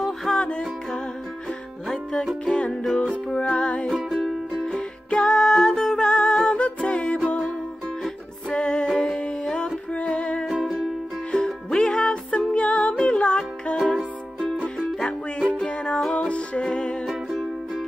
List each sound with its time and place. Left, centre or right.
0.0 s music: centre
0.4 s music: left
2.4 s music: left
2.7 s music: centre
3.3 s music: left
3.9 s music: centre
4.6 s music: left
8.9 s humming: left
9.2 s music: left
11.4 s music: centre
12.3 s music: left
15.0 s music: left
17.0 s music: centre